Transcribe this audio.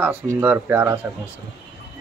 सुंदर प्यारा सा घोंसला।